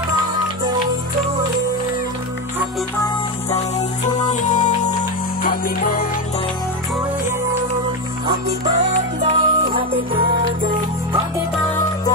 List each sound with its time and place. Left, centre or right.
3.4 s music: left
8.7 s music: right